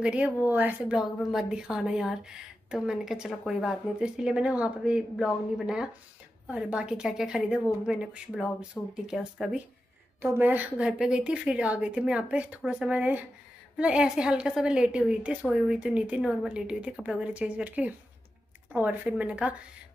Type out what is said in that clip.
करिए, वो ऐसे ब्लॉग में मत दिखाना यार। तो मैंने कहा चलो कोई बात नहीं, तो इसीलिए मैंने वहाँ पर भी ब्लॉग नहीं बनाया। और बाकी क्या क्या ख़रीदे वो भी मैंने कुछ ब्लॉग शूट नहीं किया उसका भी। तो मैं घर पे गई थी, फिर आ गई थी मैं यहाँ पे। थोड़ा सा मैंने मतलब ऐसे हल्का सा मैं लेटी हुई थी, सोई हुई तो नहीं थी, नॉर्मल लेटी हुई थी, कपड़े वगैरह चेंज करके। और फिर मैंने कहा।